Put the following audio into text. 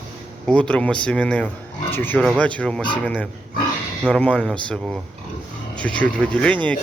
Утром осіменив, чи вчора вечором осіменив. Нормально все було. Чуть-чуть виділення.